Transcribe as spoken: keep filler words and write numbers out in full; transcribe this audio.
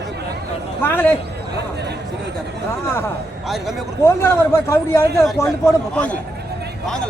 வாங்கலே. ஆயிரம் கம்மியாக. போங்க, ஒரு போய் கவுடி கொண்டு போடு. வாங்கல.